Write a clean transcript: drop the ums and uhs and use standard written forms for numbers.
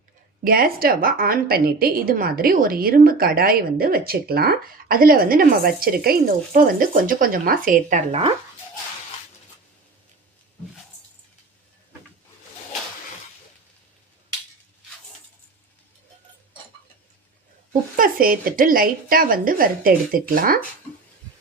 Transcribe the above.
Case ஸ்டவ்வை on பண்ணிவிட்டு இது மாதிரி ஒரு இரும்பு கடாய் வந்து வச்சுக்கலாம். அதில் வந்து நம்ம வச்சுருக்க இந்த உப்பை வந்து கொஞ்சம் கொஞ்சமாக சேர்த்தரலாம். உப்பை சேர்த்துட்டு லைட்டாக வந்து வறுத்து எடுத்துக்கலாம்.